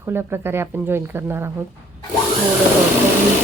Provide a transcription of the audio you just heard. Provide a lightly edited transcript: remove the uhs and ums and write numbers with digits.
दाखवल्या प्रकारे आपण जॉईन करणार आहोत. थोडं.